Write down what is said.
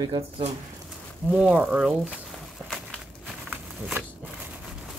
We got some more Earls.